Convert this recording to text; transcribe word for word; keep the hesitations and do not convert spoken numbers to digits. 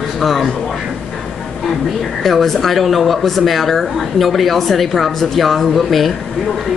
Um, it was, I don't know what was the matter. Nobody else had any problems with Yahoo but me.